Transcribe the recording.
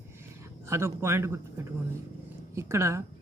అదొక పాయింట్ గుర్తుపెట్టుకోండి. ఇక్కడ.